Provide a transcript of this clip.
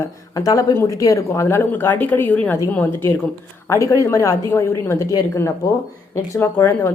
அந்த தலை போய் முட்டிகிட்டே இருக்கும். அதனால உங்களுக்கு அடிக்கடி யூரின் அதிகமாக வந்துட்டே இருக்கும். அடிக்கடி இது மாதிரி அதிகமாக யூரின் வந்துட்டே இருக்குன்னப்போ நிச்சயமாக குழந்தை வந்து.